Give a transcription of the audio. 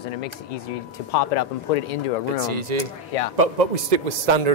And it makes it easy to pop it up and put it into a room. It's easy. Yeah. But we stick with standard.